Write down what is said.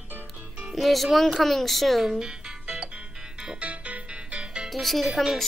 And there's one coming soon. Do you see the coming